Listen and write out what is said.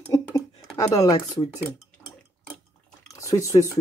I don't like sweet thing. Sweet, sweet, sweet.